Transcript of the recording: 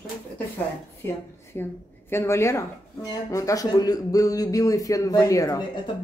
Это фен. Фен. Фен Валера? Нет. У Наташи был любимый фен Валера. Это.